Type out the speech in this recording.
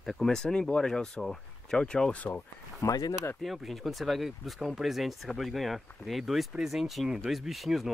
Tá começando a ir embora já o sol. Tchau, tchau, sol. Mas ainda dá tempo, gente, quando você vai buscar um presente que você acabou de ganhar. Ganhei dois presentinhos, dois bichinhos novos.